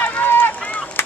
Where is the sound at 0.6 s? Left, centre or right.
Left.